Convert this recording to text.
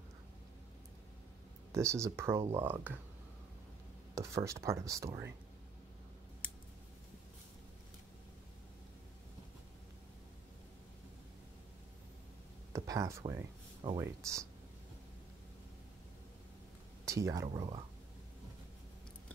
This is a prologue, the first part of a story. The pathway awaits. Te Araroa.